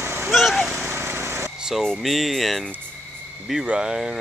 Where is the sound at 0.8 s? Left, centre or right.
Right.